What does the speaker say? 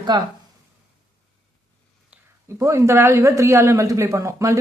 இருக்கா? இப்போ இந்த வேல்யூவை 3 ஆல் மல்டிப்ளை பண்ணோம்.